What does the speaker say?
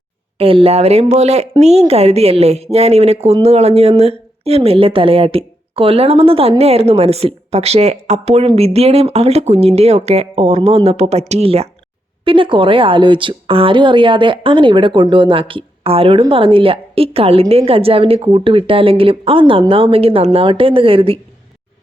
എല്ലാവരെയും പോലെ നീയും കരുതിയല്ലേ ഞാൻ ഇവനെ കൊന്നുകളഞ്ഞു എന്ന്? ഞാൻ മെല്ലെ തലയാട്ടി. കൊല്ലണമെന്ന് തന്നെയായിരുന്നു മനസ്സിൽ. പക്ഷേ അപ്പോഴും വിദ്യയുടെയും അവളുടെ കുഞ്ഞിന്റെയും ഒക്കെ ഓർമ്മ വന്നപ്പോൾ പറ്റിയില്ല. പിന്നെ കുറേ ആലോചിച്ചു. ആരും അറിയാതെ അവൻ ഇവിടെ കൊണ്ടുവന്നാക്കി. ആരോടും പറഞ്ഞില്ല. ഈ കള്ളിന്റെയും കഞ്ചാവിന്റെയും കൂട്ടുവിട്ടാലെങ്കിലും അവൻ നന്നാവുമെങ്കിൽ നന്നാവട്ടെ എന്ന് കരുതി.